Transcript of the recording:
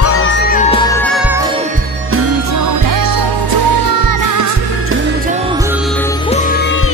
你就等着那主正你归。